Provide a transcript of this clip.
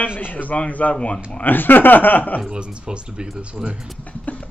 As long as I won one. It wasn't supposed to be this way.